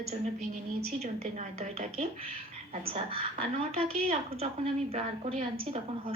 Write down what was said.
জন্য ভেঙে নিয়েছি দন্তের নয়তয়টাকে। আচ্ছা, আর নটাকে যখন আমি বার করে আনছি তখন।